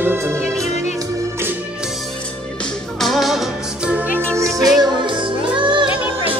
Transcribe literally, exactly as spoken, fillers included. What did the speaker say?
Get me on it. Get me for a second. Get me for a